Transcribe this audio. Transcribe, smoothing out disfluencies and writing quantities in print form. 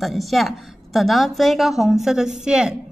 等一下，等到这个红色的线。